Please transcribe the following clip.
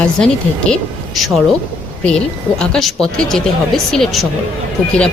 রাজধানী থেকে সড়ক, রেল ও আকাশপথে যেতে হবে সিলেট শহর। ফকিরা।